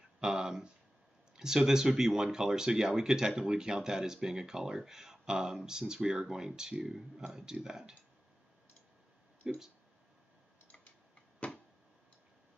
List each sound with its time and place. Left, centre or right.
0.2 s speech: centre
9.5 s speech: centre
11.3 s a sound: left